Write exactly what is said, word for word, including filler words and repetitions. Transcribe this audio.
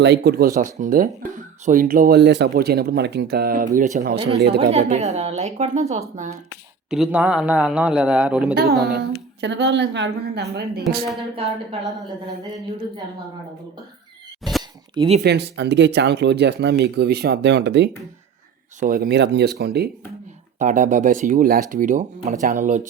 Like కొట్టుకోవాల్సి వస్తుంది. So ఇంట్లో వాళ్ళే సపోర్ట్ చేయనప్పుడు మనకి ఇంకా వీడియో చేయాల్సిన అవసరం లేదు కాబట్టి. లైక్ కొడుతున్నా, చూస్తున్నా. తిరుగుతున్నా అన్న అన్నా లేదా రోడ్డు మీద తిరుగుతున్నా? చిన్నపిల్లలు వేసుకుని ఆడుకుంటుంటే అనరండి. కాబట్టి పెళ్ళం వదిలేస్తాడు, అంతేగాని యూట్యూబ్ ఛానల్ మాత్రం అడగదు. ఇది ఫ్రెండ్స్, అందుకే ఛానల్ క్లోజ్ చేస్తున్నా. మీకు విషయం అర్థమై ఉంటుంది. సో ఇక మీరు అర్థం చేసుకోండి. Tata, bye bye, see you. Last video మన ఛానల్లో.